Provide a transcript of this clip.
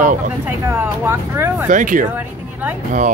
Welcome to take a walk through. Thank you. Anything you'd like. Oh.